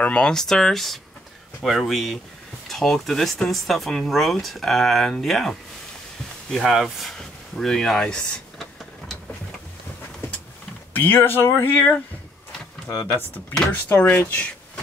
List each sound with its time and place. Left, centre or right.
0.0 s speech: centre
6.5 s a sound: centre
10.9 s speech: left